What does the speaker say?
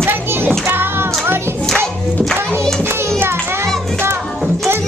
Drinking straw,